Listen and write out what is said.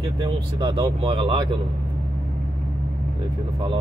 Porque tem um cidadão que mora lá, que eu não prefiro não falar.